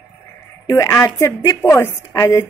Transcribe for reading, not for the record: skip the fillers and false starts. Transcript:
To accept the post as a